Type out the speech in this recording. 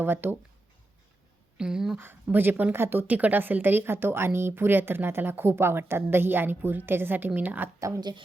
तो भजे पण खातो, तिखट असेल तरी खातो आणि पुऱ्या तर ना त्याला खूप आवडतात, दही आणि पुरी. त्याच्यासाठी मी ना आत्ता म्हणजे.